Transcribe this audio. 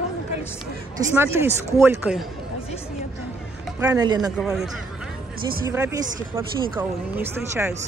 Ты смотри, сколько. А здесь нету. Правильно Лена говорит. Здесь европейских вообще никого не встречается.